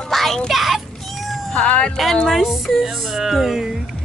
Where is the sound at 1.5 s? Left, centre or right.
Left.